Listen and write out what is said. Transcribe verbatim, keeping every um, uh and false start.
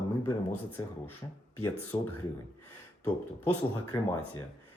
Ми беремо за це гроші п'ятсот гривень. Тобто послуга кремація.